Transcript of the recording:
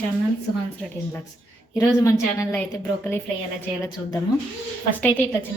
Channel Suhan's routine blogs. ఈరోజు మన ఛానల్లో అయితే బ్రోకలీ ఫ్రై ఎలా చేయాలో చూద్దాము. ఫస్ట్ అయితే ఇట్లా చిన్న